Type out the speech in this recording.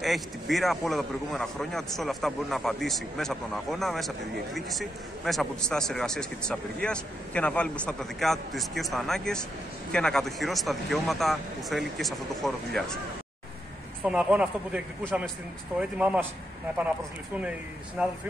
Έχει την πείρα από όλα τα προηγούμενα χρόνια ότι σε όλα αυτά μπορεί να απαντήσει μέσα από τον αγώνα, μέσα από τη διεκδίκηση, μέσα από τις στάσεις εργασίας και της απεργίας και να βάλει μπροστά τα δικά του, τις δικές του ανάγκες και να κατοχυρώσει τα δικαιώματα που θέλει και σε αυτό το χώρο δουλειάς. Στον αγώνα αυτό που διεκδικούσαμε, στο αίτημά μας να επαναπροσληφθούν οι συνάδελφοί.